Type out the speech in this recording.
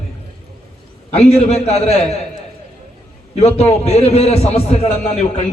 ಹಂಗಿರ್ಬೇಕಾದ್ರೆ ಇವತ್ತು ಬೇರೆ ಬೇರೆ ಸಮಸ್ಯೆಗಳನ್ನ ನೀವು ಕಂಡು.